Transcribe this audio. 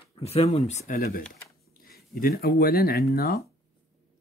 نفهموا المسألة بعدا. إذا أولا عندنا.